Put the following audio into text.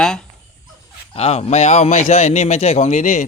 เอา ไม่เอา ไม่ใช่ นี่ไม่ใช่ของดีดี